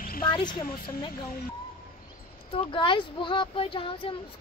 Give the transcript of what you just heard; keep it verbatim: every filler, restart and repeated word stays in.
बारिश के मौसम में गाँव में। तो गाइस वहाँ पर जहाँ से हम।